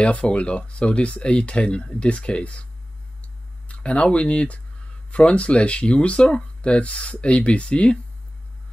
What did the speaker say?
Folder, so this A10 in this case. And now we need /user, that's ABC.